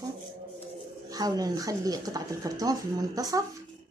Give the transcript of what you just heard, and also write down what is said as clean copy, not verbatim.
حاولوا نخلي قطعة الكرتون في المنتصف.